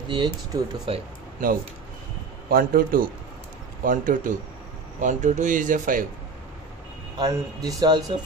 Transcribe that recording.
The edge 2 to 5. Now 1 to 2, 1 to 2, 1 to 2 is a 5, and this also.